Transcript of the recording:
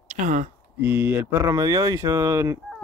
Ajá. Y el perro me vio y yo.